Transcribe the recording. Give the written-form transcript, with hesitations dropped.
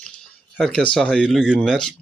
Herkese hayırlı günler.